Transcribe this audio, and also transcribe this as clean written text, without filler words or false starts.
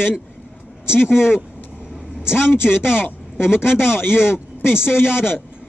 几乎猖獗到我们看到也有被收押的。